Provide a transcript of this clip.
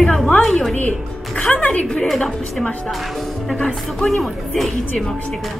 が1よりかなりグレードアップしてました。だからそこにもぜひ注目してくだ